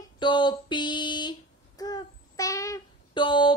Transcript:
टोपी.